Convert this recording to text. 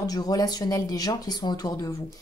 Du relationnel des gens qui sont autour de vous.